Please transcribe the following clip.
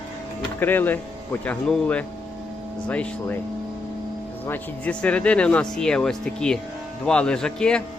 Відкрили, потягнули, зайшли. Значить, зі середини у нас є ось такі два лежаки.